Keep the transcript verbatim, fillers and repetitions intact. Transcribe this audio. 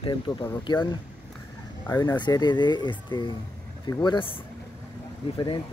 Templo parroquial. Hay una serie de este, figuras diferentes.